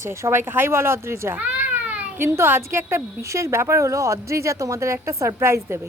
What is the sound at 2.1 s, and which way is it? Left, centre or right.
A woman's voice, right.